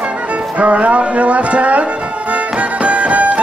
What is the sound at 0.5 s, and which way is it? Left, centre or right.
Music, right.